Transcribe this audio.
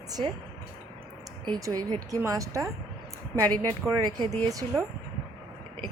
এই ভেটকি মাছটা ম্যারিনেট করে রেখে দিয়েছিল।